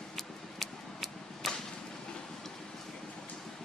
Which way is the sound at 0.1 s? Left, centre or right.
Centre.